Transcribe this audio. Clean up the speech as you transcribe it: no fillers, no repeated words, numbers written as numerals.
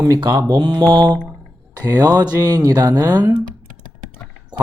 뭡니까? 뭐뭐 되어진이라는.